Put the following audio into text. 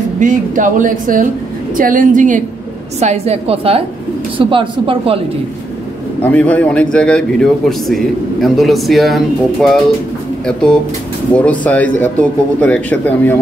Big double XL challenging এক size, এক কথায় super super quality. আমি ভাই অনেক জায়গায় ভিডিও করছি, অ্যান্ডালুসিয়ান ওপাল এত বড় সাইজ, এত কবুতর একসাথে আমি।